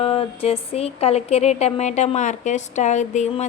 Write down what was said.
వచ్చేసి కలికిరి టమాటా market stock దిగుమతి.